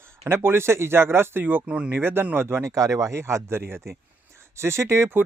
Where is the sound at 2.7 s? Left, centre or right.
Right.